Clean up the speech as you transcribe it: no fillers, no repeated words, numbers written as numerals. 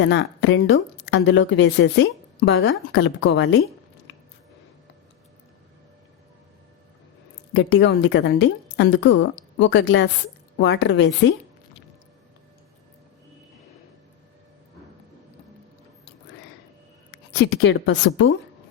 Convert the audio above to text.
రెండు అందులోకి వేసేసి బాగా కలుపుకోవాలి. గట్టిగా ఉంది కదండి, అందుకు ఒక గ్లాస్ వాటర్ వేసి చిటికెడు పసుపు,